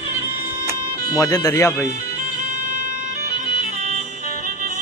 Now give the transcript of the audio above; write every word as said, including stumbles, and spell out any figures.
મોજે દરિયા ભાઈ.